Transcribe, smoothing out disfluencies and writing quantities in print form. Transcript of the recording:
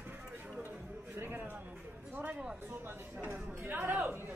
Diri ka na lang. Sura.